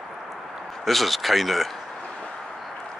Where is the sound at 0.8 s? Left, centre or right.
Centre.